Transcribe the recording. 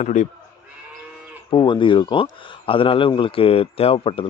பூ வந்து இருக்கும். அதனால் உங்களுக்கு தேவைப்பட்டது.